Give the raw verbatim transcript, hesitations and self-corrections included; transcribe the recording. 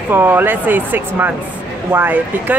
For let's say six months. Why? Because